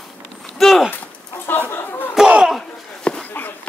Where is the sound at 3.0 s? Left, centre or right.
Left.